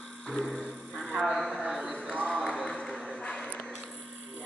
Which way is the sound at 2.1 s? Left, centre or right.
Centre.